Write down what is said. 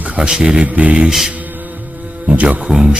ঘাসের দেশ যখন।